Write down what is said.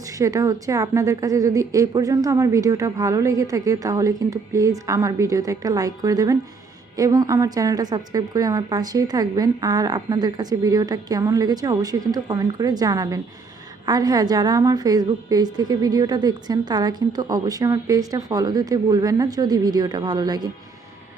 সেটা হচ্ছে আপনাদের কাছে যদি এই পর্যন্ত আমার ভিডিওটা ভালো লেগে থাকে তাহলে কিন্তু প্লিজ আমার ভিডিওতে একটা লাইক করে দেবেন এবং আমার চ্যানেলটা সাবস্ক্রাইব করে আমার পাশেই থাকবেন। আর আপনাদের কাছে ভিডিওটা কেমন লেগেছে অবশ্যই কিন্তু কমেন্ট করে জানাবেন। আর হ্যাঁ, যারা আমার ফেসবুক পেজ থেকে ভিডিওটা দেখছেন তারা কিন্তু অবশ্যই আমার পেজটা ফলো দিতে ভুলবেন না যদি ভিডিওটা ভালো লাগে।